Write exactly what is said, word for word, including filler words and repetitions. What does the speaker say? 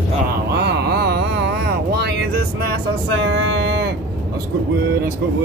Oh, oh, oh, oh, why is this necessary? I'm Squidward, I'm Squidward.